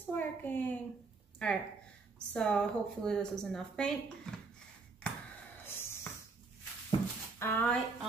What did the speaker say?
Working. All right, so hopefully this is enough paint. I